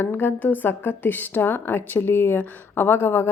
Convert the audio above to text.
ನನಗಂತೂ ಸಖತ್ ಇಷ್ಟ ಆ್ಯಕ್ಚುಲಿ. ಅವಾಗವಾಗ.